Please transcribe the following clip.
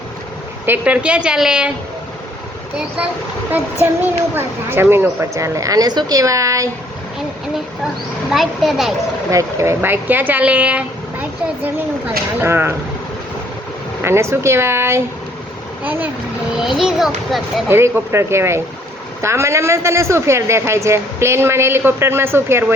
Tractor ક્યાં ચાલે? Tractor જમીન ઉપર ચાલે. જમીન ઉપર ચાલે. આને શું કહેવાય? એને બાઇક કહેવાય. બાઇક કહેવાય. બાઇક ક્યાં ચાલે? બાઇક તો જમીન ઉપર ચાલે. હા, આને શું કહેવાય? એને હેલિકોપ્ટર કહેવાય. હેલિકોપ્ટર કહેવાય. તો આમાં ને આમાં તને શું ફેર દેખાય છે? પ્લેનમાં ને હેલિકોપ્ટરમાં શું ફેર હોય?